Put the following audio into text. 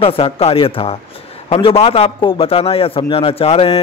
सा कार्य था। हम जो बात आपको बताना या समझाना चाह रहे हैं।